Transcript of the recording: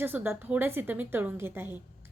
सुद्धा थोड्याच इथं मी तळून घेत आहे.